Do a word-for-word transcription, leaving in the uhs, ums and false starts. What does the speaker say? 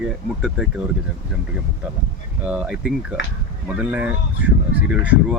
ಮುಟ್ಟುತ್ತೆ, ಕೆಲವರಿಗೆ ಜನ ಜನರಿಗೆ ಮುಟ್ಟಲ್ಲ. I think ಮೊದಲನೇ ಸೀರಿಯಲ್ ಶುರು.